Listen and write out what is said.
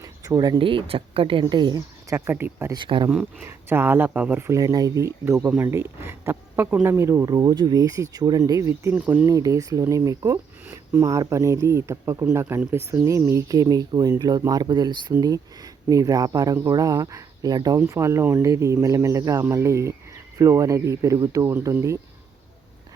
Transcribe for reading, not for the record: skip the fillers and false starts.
చూడండి, చక్కటి అంటే చక్కటి పరిష్కారము, చాలా పవర్ఫుల్ అయిన ఇది ధూపం అండి. తప్పకుండా మీరు రోజు వేసి చూడండి. విత్ ఇన్ కొన్ని డేస్లోనే మీకు మార్పు అనేది తప్పకుండా కనిపిస్తుంది. మీకు ఇంట్లో మార్పు తెలుస్తుంది. మీ వ్యాపారం కూడా ఇలా డౌన్ఫాల్లో ఉండేది మెల్లమెల్లగా మళ్ళీ ఫ్లో అనేది పెరుగుతూ ఉంటుంది.